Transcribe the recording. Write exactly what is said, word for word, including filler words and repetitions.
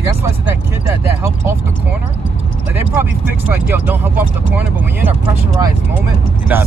That's why I said that kid that, that helped off the corner, like they probably fixed like, yo, don't help off the corner, but when you're in a pressurized moment, you're not.